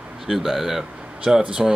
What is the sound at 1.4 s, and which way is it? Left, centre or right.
Speech, right.